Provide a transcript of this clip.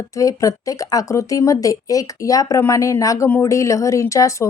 तत्त्वे प्रत्येक आकृतीमध्ये एक याप्रमाणे नागमोडी लहरींच्या.